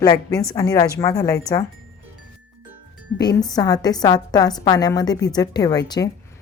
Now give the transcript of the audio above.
Black beans आणि राजमा घालायचा. Beans 6 ते 7 तास पाण्यामध्ये भिजत ठेवायचे.